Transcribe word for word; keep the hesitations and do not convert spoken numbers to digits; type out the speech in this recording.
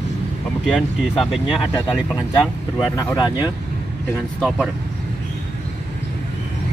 Kemudian di sampingnya ada tali pengencang berwarna oranye dengan stopper.